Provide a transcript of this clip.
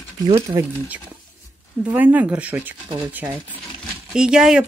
Пьет водичку. Двойной горшочек получается. И я ее